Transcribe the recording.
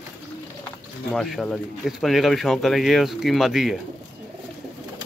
माशाल्लाह जी, इस पंजे का भी शौक करें, ये उसकी मादी है।